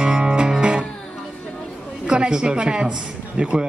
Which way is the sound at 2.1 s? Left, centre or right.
Right.